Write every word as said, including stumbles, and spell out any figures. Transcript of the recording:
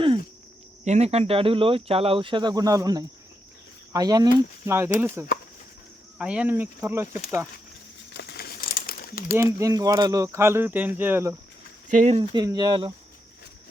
ఎందుకంటే అడవిలో చాలా ఔషధ గుణాలు ఉన్నాయి. అవన్నీ నాకు తెలుసు. అవన్నీ మీకు త్వరలో చెప్తా. దేనికి దేనికి వాడాలో, కాలు ఇరిగితే ఏం చేయాలో, చేయి ఇరిగితే ఏం చేయాలో.